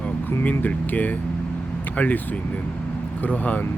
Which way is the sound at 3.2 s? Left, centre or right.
Left.